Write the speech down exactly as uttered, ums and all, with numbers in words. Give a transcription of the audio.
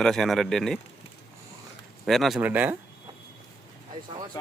చంద్రసేనారెడ్డి అండి. వీరనరసింహారెడ్డి.